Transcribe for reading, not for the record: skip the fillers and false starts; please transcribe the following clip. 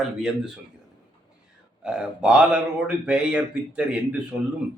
வியந்து சொல்கிறது. பாலரோடு பேயர் பித்தர் என்று சொல்லும்.